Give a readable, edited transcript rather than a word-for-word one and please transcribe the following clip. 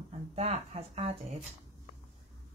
And that has added.